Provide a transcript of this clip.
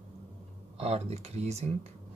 Are decreasing.